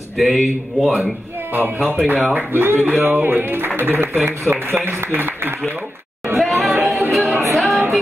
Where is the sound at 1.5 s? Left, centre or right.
Right.